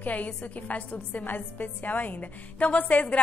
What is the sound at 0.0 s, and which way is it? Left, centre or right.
A woman's voice, left.